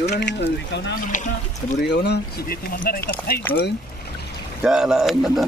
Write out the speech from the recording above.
Ikaw na, ano ka? Ikaw na. Dito man na rin, tatay. Ay. Kaya alain na.